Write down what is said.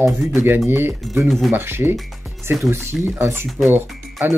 En vue de gagner de nouveaux marchés. C'est aussi un support à nos